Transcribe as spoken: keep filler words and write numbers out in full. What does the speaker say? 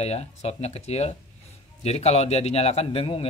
Ya, shortnya kecil. Jadi kalau dia dinyalakan dengung.